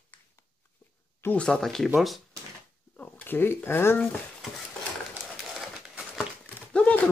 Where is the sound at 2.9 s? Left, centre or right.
Left.